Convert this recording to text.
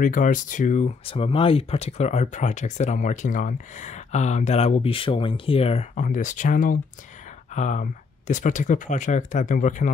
Regards to some of my particular art projects that I'm working on that I will be showing here on this channel. This particular project I've been working